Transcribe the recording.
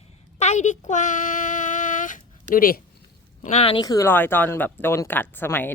ไปดีกว่า ดูดิ หน้านี่คือรอยตอนแบบโดนกัดสมัย